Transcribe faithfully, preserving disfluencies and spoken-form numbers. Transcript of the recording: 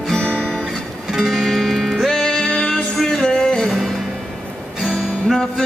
There's really nothing.